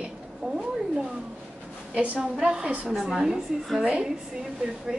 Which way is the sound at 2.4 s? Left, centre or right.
Right.